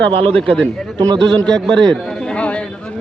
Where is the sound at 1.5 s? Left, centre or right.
Centre.